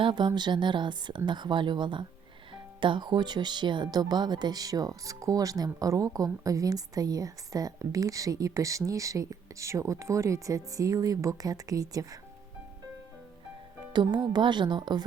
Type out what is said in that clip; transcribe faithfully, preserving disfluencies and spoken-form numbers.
Я вам вже не раз нахвалювала. Та хочу ще додати, що з кожним роком він стає все більший і пишніший, що утворюється цілий букет квітів. Тому бажано.